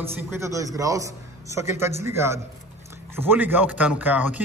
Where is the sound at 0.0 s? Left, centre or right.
Centre.